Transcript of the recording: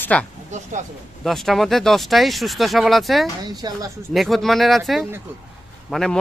দশটা। 10টা আছে ভাই। 10টার মধ্যে 10টাই সুস্থ সবল আছে, হ্যাঁ, ইনশাআল্লাহ সুস্থ। নিখুঁত মানের আছে? একদম নিখুঁত। মানে।